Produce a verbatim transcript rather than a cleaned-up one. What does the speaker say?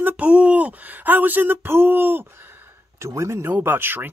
In the pool! I was in the pool! Do women know about shrinking?